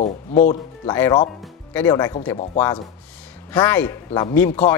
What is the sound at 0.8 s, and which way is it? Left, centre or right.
Speech, centre.